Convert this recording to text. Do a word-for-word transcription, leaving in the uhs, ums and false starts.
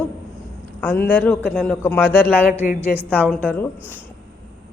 అందరూ ఒక నన్ను ఒక మదర్ లాగా ట్రీట్ చేస్తూ ఉంటారు.